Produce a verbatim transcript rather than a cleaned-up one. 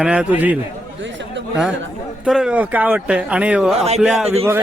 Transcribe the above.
आणि तू झील हा तर अ, काय वाटतंय आणि अ, आपल्या विभागात?